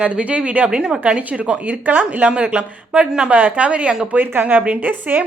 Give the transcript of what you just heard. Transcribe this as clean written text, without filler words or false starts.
அது விஜய் வீடு அப்படின்னு நம்ம கணிச்சிருக்கோம். இருக்கலாம், இல்லாமல் இருக்கலாம். பட் நம்ம காவேரி அங்கே போயிருக்காங்க அப்படின்ட்டு சேம்.